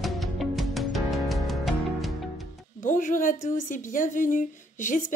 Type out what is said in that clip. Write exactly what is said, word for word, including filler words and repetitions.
Bonjour à tous et bienvenue. J'espère